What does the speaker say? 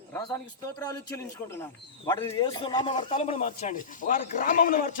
రాజానికి స్తోత్రాలు చెల్లించుకుంటున్నాను. వారి యేసు నామం వారి తలమును మార్చండి, వారి గ్రామమును మార్చండి.